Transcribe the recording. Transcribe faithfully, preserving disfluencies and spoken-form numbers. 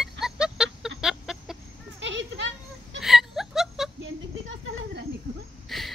చైత్ర, ఎందుకు దిగొస్తలేదురా నీకు?